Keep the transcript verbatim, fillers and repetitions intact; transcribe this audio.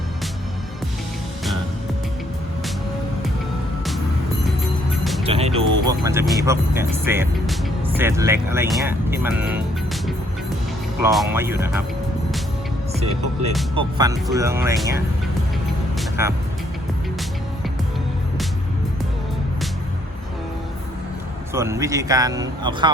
อ่า ผมจะให้ดูพวกมันจะมีพวกเนี่ยเศษ เศษเหล็กอะไรเงี้ยที่มัน กรองไว้อยู่นะครับ เศษพวกเหล็กพวกฟันเฟืองอะไรเงี้ย นะครับ ส่วนวิธีการเอาเข้า